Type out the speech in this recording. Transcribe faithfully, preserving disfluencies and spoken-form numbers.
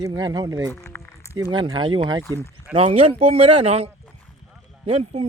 ทีมงานเฮานี่ ทีมงานหาอยู่หากินน้องโยนปุ่มไปเด้อน้อง โยนปุ่ม.